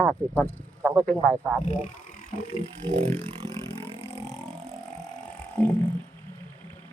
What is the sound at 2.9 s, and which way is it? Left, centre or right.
Vehicle, right.